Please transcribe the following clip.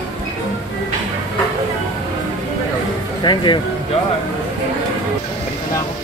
Thank you. Balik na ako.